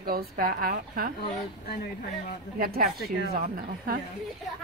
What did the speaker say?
Goes back out, huh? Well, I know you're talking about. You have to have shoes on though, huh? Yeah.